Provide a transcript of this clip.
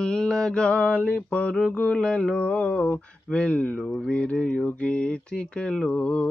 చల్లగాలి పరుగులలో వెల్లు విరియు గీతికలో.